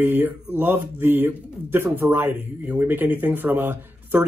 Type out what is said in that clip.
We loved the different variety. You know, we make anything from a 30